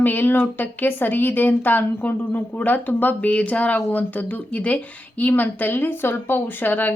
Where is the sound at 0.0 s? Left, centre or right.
Left.